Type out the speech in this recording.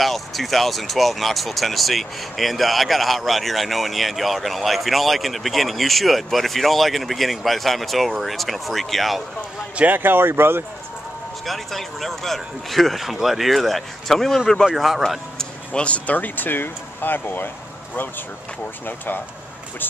South 2012, Knoxville, Tennessee. And I got a hot rod here I know in the end y'all are going to like. If you don't like it in the beginning, you should. But if you don't like it in the beginning, by the time it's over, it's going to freak you out. Jack, how are you, brother? Scotty, things were never better. Good. I'm glad to hear that. Tell me a little bit about your hot rod. Well, it's a 32 Highboy Roadster, of course, no top, which